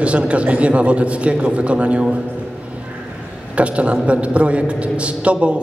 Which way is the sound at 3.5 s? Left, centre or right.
Right.